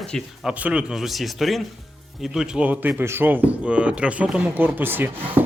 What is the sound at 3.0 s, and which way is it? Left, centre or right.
Speech, right.